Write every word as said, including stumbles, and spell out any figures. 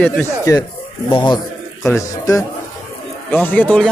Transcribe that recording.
Yetmish ikki baho qilishibdi. Yoshiga to'lgan.